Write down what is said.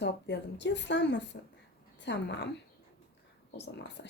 Toplayalım ki ıslanmasın. Tamam. O zaman.